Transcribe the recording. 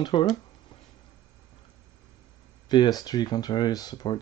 Controller. PS3 controller is support.